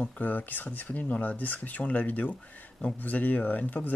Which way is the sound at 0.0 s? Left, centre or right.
Left.